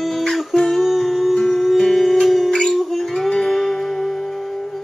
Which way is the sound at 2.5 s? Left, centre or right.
Left.